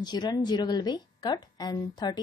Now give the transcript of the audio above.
0 and 0 will be cut and 30